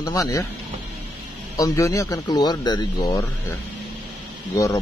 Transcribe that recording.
Teman-teman ya, Om Joni akan keluar dari GOR ya, GOR.